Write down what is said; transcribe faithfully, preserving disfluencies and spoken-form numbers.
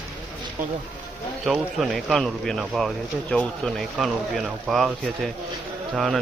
ચૌદસો ને એકાણું રૂપિયાના ભાવ થયા છે. ચૌદસો ને એકાણું રૂપિયાના ભાવ થયા છે. ધાણા.